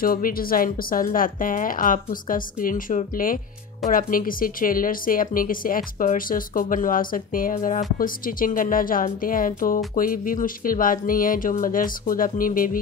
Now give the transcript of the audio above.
जो भी डिज़ाइन पसंद आता है आप उसका स्क्रीनशॉट लें और अपने किसी टेलर से, अपने किसी एक्सपर्ट से उसको बनवा सकते हैं। अगर आप खुद स्टिचिंग करना जानते हैं तो कोई भी मुश्किल बात नहीं है। जो मदर्स खुद अपनी बेबी।